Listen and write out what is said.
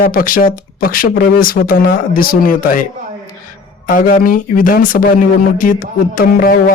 पक्षात पक्षप्रवेश होताना दिसून येत आहे. आगामी विधानसभा निवडणुकीत उत्तमराव.